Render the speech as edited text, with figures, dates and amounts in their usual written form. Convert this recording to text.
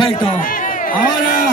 Perfecto. Ahora.